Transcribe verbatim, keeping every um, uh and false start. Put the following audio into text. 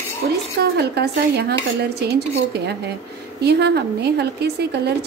और इसका हल्का सा यहाँ कलर चेंज हो गया है। यहाँ हमने हल्के से कलर।